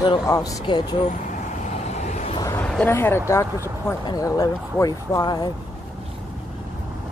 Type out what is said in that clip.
Little off schedule. Then I had a doctor's appointment at 11:45.